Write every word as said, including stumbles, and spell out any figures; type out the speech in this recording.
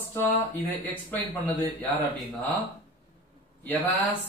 இதை எக்ஸ்பிளைன் பண்ணது யார் அப்படின்னா எராஸ்.